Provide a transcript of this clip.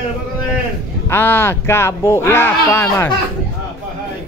Acabou. E rapaz, mano.